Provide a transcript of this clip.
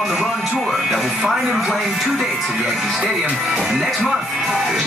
On the Run tour that will find him playing two dates at Yankee Stadium next month.